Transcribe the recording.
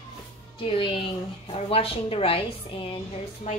Doing or washing the rice, and here's my